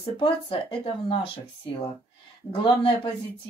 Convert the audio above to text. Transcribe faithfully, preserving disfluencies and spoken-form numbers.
Высыпаться – это в наших силах. Главное – позитив.